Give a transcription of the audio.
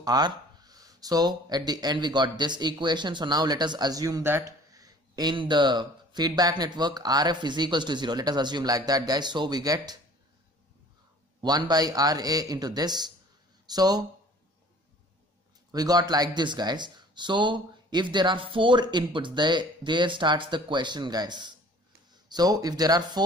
R. So at the end we got this equation. So now let us assume that in the feedback network RF is equals to 0. Let us assume like that, guys. So we get 1 by RA into this. So we got like this, guys. So if there are four inputs, there starts the question, guys. So if there are four